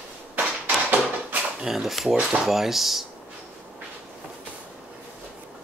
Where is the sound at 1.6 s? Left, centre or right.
Centre.